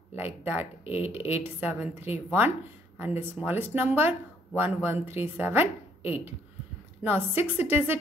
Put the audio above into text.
Like that, 88731, and the smallest number 11378. Now 6 digit.